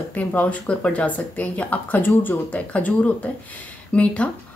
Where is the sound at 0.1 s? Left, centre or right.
Left.